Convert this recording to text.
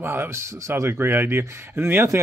Wow, that sounds like a great idea. And then the other thing